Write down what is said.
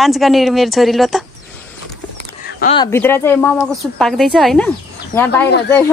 Dance गर्ने मेरो छोरी लो त। भित्र चाहिँ मोमोको सुप पाक्दैछ होइन, यहाँ बाहिर चाहिँ।